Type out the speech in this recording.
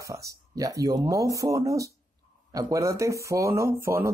¿Ya? Y homófonos, acuérdate, fono,